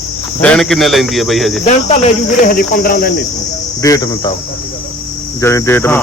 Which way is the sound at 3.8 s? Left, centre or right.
Centre.